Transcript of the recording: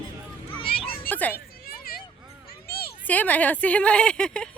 तोच आहे, सेम आहे, सेम आहे.